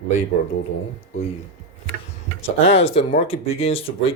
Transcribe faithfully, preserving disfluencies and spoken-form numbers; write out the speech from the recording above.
Labor, 노동의. 자, as the market begins to break.